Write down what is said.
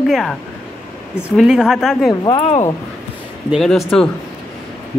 गया, इस बिल्ली का हाथ आ गए। वाह, देखा दोस्तों।